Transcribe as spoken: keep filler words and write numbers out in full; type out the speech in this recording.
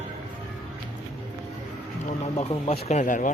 Normal, bakalım başka neler var.